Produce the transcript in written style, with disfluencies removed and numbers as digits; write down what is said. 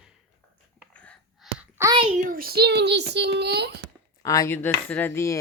Ayu şimdi. Ayyu'da sıra değil.